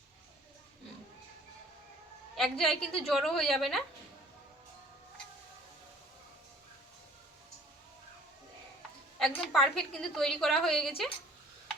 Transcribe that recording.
এক জায়গায় কিন্তু জড়ো হয়ে যাবে না। একদম পারফেক্ট কিন্তু তৈরি করা হয়ে গেছে।